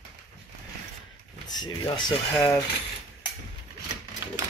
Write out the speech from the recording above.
Let's see, we also have a little